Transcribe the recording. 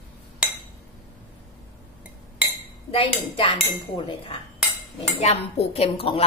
ได้หนึ่งจานพูนๆเลยค่ะ ยำปูเค็มของเรา